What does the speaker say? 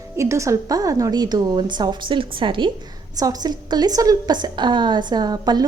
ಇದು ಸ್ವಲ್ಪ ನೋಡಿ, ಇದು ಒಂದು soft silk sari. Soft ಸಿಲ್ಕಲ್ಲಿ ಸ್ವಲ್ಪ ಪಲ್ಲು.